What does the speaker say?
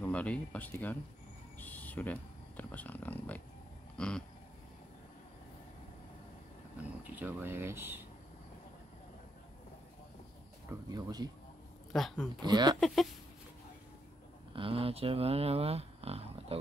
Kembali pastikan sudah terpasang dengan baik. Akan uji coba ya guys. Duh, ini apa sih? Lah, ya. Ah, coba apa? Ah, nggak tahu.